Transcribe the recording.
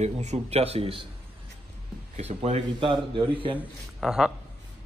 Un subchasis que se puede quitar de origen. Ajá.